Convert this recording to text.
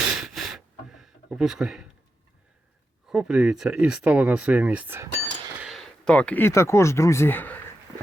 Опускай. Хоп, дивіться, і стало на своє місце. Так, і також, друзі,